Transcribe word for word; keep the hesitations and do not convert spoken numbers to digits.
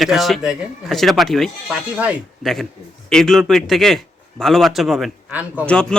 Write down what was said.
খাসি? দেখেন। খাসিটা পাঠি ভাই? পাটি ভাই। দেখেন, এগুলোর পেট থেকে ভালো বাচ্চা পাবেন। আনকমন। যত্ন।